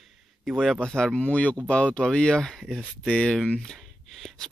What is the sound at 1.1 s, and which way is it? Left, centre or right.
Speech, left.